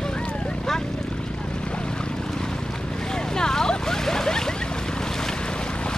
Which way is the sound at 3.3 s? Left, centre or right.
Centre.